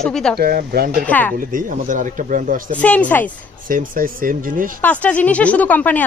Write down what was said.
সুবিধা। একটা ব্র্যান্ডের কথা বলে দিই, আমাদের আরেকটা ব্র্যান্ডও আসছে, same size, same size, same জিনিস, পাঁচটা জিনিসের শুধু কোম্পানি।